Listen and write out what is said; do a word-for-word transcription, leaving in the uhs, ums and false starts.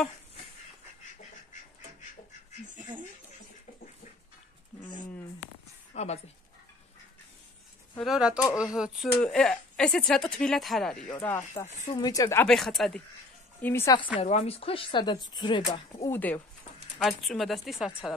მ ამაზე. რო რატო ესეც რატო თბილად არ არისო რა და სულ მიჭერდა აბა ეხა წადი. იმის ახსნა რომ ამის ქვეშ სადაც ძვრება უდევ. არც წვიმა დასდის არც არა.